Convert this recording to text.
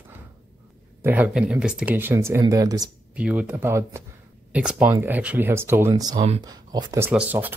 There have been investigations in the dispute about XPeng actually have stolen some of Tesla's software.